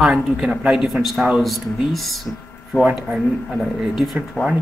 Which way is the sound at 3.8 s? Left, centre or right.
Centre.